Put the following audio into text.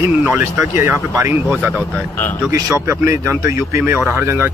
Knowledge था कि यहाँ पे बार्गेनिंग बहुत ज़्यादा होता है, जो कि शॉप पे अपने जानते हो यूपी में और हर जगह।